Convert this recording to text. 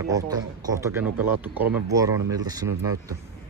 Kohtakin on pelattu 3 vuoroa, niin miltä se nyt näyttää?